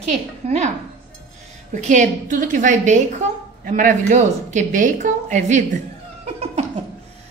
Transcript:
Aqui? Não. Porque tudo que vai bacon é maravilhoso, porque bacon é vida.